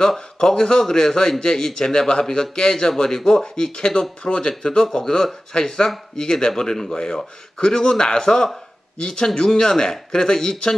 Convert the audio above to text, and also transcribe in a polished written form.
거기서 그래서 이제 이 제네바 합의가 깨져버리고 이 케도 프로젝트도 거기서 사실상 이게 돼버리는 거예요. 그리고 나서 2006년에 그래서